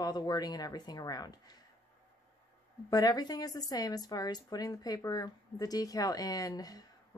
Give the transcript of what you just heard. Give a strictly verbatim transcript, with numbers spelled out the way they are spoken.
All the wording and everything around. But everything is the same as far as putting the paper, the decal in,